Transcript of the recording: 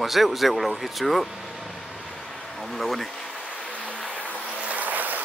Zeuh zeuh lo hi chu awm lo a ni.